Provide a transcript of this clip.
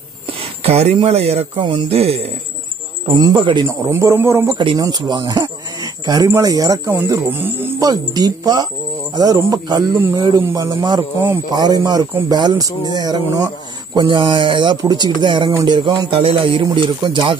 கரிமலை இறக்கம் வந்து ரொம்ப கடினம், ரொம்ப ரொம்ப ரொம்ப கடினம்னு சொல்லுவாங்க. கரிமலை இறக்கம் வந்து ரொம்ப டீப்பாக, அதாவது ரொம்ப கல்லும் மேடும் பள்ளமாக இருக்கும், பாறையுமா இருக்கும். பேலன்ஸ் பண்ணி தான் இறங்கணும். கொஞ்சம் ஏதாவது பிடிச்சிக்கிட்டு தான் இறங்க வேண்டியிருக்கும். தலையில் இருமுடி இருக்கும்.